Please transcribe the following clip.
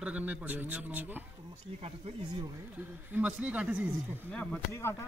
करने पड़ जाएंगे आप लोगों को। तो मछली कांटे तो इजी हो गई। ठीक है, मछली कांटे से इजी है। मछली कांटा।